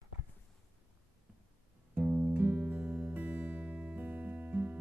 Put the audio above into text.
(no speech)